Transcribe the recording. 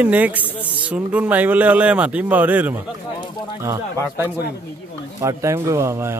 Next চোন তোন মাৰিবলৈ হ'লে মাতিম বাৰু দেই তোমাক। পাৰ্ট টাইম কৰিম। পাৰ্ট টাইম কৰিব আমাৰ।